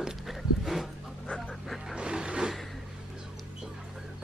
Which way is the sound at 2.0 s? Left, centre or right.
Right.